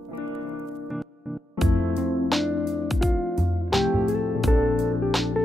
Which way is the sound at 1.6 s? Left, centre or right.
Centre.